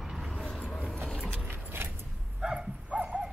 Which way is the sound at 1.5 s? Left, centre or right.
Right.